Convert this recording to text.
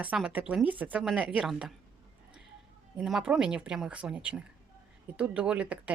Саме тепле місце — це в мене віранда. І нема промінів прямих сонячних. І тут доволі так тепло.